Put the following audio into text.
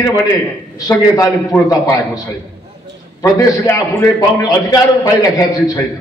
किनभने संघीयताले पूर्णता पाएको छैन, प्रदेशले आफूले पाउने अधिकारहरू पाइराखेका चाहिँ छैन।